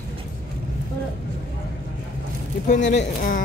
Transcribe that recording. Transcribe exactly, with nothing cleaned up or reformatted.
You're putting it in. Um,